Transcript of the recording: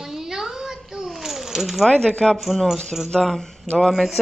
Vai de capul nostru, da. O amețeală.